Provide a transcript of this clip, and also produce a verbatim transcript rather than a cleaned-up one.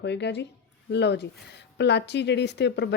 ہوئے گا جی۔ لو جی، پلاچی جیہڑی اس دے اپر۔